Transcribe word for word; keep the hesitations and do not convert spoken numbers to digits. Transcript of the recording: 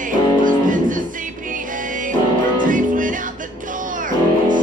Husband's a C P A. Her dreams went out the door.